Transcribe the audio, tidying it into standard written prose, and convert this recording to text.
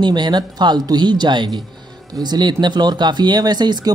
मेहनत फालतू ही जाएगी। तो इसलिए इतने फ्लोर काफ़ी है। वैसे इसके